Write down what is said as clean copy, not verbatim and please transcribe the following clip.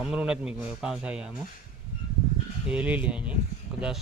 અમરું નથી મૂક્યું, કામ થાય આમાં. એ લઈ લે. કદાચ.